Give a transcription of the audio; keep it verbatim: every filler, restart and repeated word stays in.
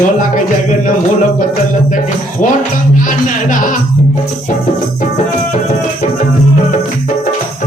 டோலாக ஜெகன மூல கொத்தலத்துக்கு ஓட்டம் காணடா.